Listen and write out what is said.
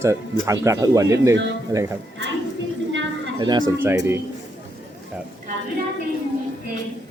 จะมีความกระอักกระอ่วนนิดนึงอะไรครับ และน่าสนใจดี ครับ 神楽殿にて。